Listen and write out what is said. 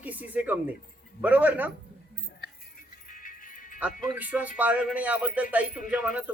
किसी से कम नहीं, बरोबर ना? आत्मविश्वास बाळगणे याबद्दल ताई तुमच्या मनात.